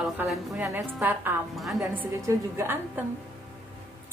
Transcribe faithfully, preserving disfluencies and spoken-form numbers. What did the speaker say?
Kalau kalian punya Nextar aman dan si kecil juga anteng.